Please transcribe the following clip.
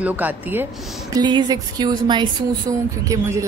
Look आती है। Please excuse my सूसू, क्योंकि मुझे।